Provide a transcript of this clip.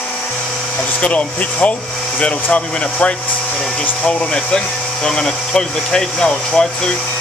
I've just got it on peak hold, because that'll tell me when it breaks. It'll just hold on that thing. So I'm going to close the cage now, or try to.